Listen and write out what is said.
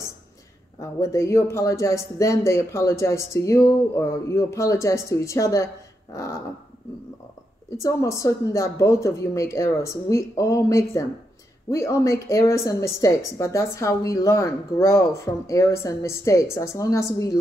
Whether you apologize to them, they apologize to you, or you apologize to each other, it's almost certain that both of you make errors. We all make them. We all make errors and mistakes, but that's how we learn, grow from errors and mistakes. As long as we